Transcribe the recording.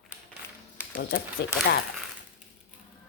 ผมจะเสกกระดาษ